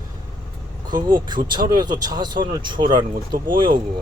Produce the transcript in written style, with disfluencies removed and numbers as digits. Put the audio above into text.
그거 교차로에서 차선을 추월하는 건 또 뭐여 그거.